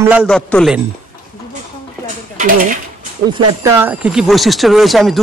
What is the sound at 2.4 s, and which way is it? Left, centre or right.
Speech, right.